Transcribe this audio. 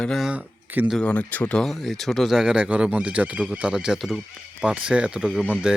কিন্তু অনেক ছোট। এই ছোট জায়গার একরের মধ্যে যতটুকু তারা যতটুকু পারছে এতটুকুর মধ্যে।